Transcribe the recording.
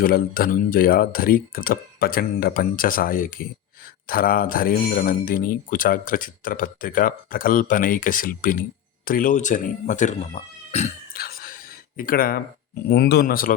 జ్వలద్ధనుంజయ ధరీకృత ప్రచండ పంచసాయకి ధరాధరేంద్ర నందిని కుచాగ్ర చిత్రపత్రిక ప్రకల్పనైక శిల్పిని త్రిలోచని మతిర్మమ. ఇక్కడ ముందు ఉన్న.